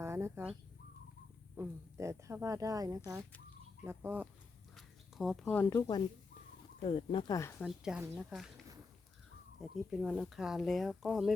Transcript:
นะคะ แต่ถ้าว่าได้นะคะ แล้วก็ ขอพรทุกวัน เกิดนะคะ วันจันทร์นะคะ แต่ที่เป็นวันอังคารแล้วก็ไม่